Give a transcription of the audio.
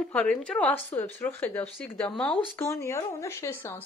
უფარე, იმიტომ რომ ასოებს რო ხედავს იქ და მაუსს გონია რომ უნდა შესავნს.